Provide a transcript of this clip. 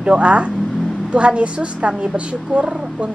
Doa. Tuhan Yesus, kami bersyukur.